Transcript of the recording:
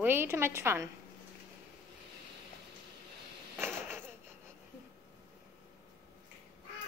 Way too much fun.